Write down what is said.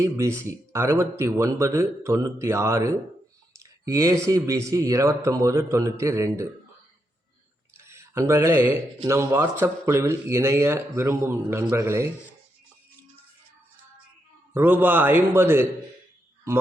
BC 6996, ACBC 2992. அன்பர்களே, நம் WhatsApp குழுவில் இணைய விரும்பும் நண்பர்களே, ரூபா 50.